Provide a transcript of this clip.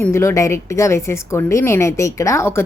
ఇందులో డైరెక్ట్గా వేసేసుకోండి. నేనైతే ఇక్కడ ఒక